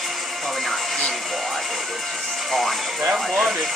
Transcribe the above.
Probably not in water, it's just on the water. That water.